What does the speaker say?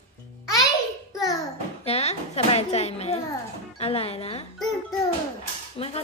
ไอ้เบอร์ นะสบายใจไหม อะไรนะ ไม่เข้า